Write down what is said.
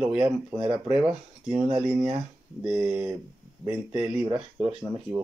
Lo voy a poner a prueba. Tiene una línea de 20 libras, creo, si no me equivoco.